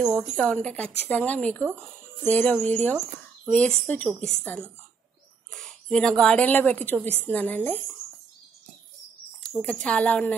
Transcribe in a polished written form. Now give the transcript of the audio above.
ఓపిక ఉంటే ఖచ్చితంగా మీకు వేరే వీడియో వేస్తూ చూపిస్తాను. ఇవి నా గార్డెన్లో పెట్టి చూపిస్తున్నానండి. ఇంకా చాలా ఉన్నాయి.